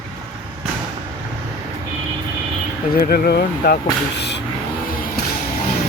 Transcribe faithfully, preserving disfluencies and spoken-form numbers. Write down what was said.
এই যে এটা হলো ডাক অফিস।